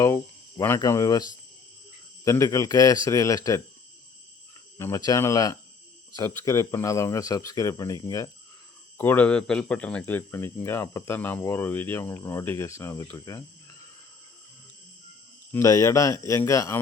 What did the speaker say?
Hello, வணக்கம் viewers. Dindigul KS real estate. நம்ம சேனலை சப்ஸ்கிரைப் பண்ணாதவங்க சப்ஸ்கிரைப் பண்ணிக்கோங்க. கூடவே பெல் பட்டனை கிளிக் பண்ணிக்கோங்க. அப்போ தான் நான் போடுற வீடியோ உங்களுக்கு நோட்டிஃபிகேஷன் வந்துட்டுருக்கேன். இந்த இடம் எங்கே?